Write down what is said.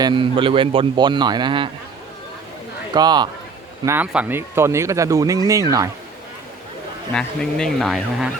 เป็นบริเวณบนๆหน่อยนะฮะ ก็ น้ำฝั่งนี้โซนนี้ก็จะดูนิ่งๆหน่อย นะนิ่งๆหน่อยนะฮะ